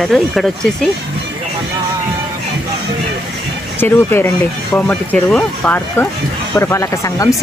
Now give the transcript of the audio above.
ఇక్కడ వచ్చేసి చెరువు పేరండి, కోమటి చెరువు పార్క్, పురపాలక సంఘం.